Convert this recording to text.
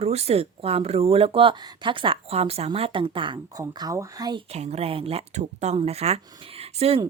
รู้สึกความรู้แล้วก็ทักษะความสามารถต่างๆ ของเขาให้แข็งแรงและถูกต้องนะคะ ซึ่ง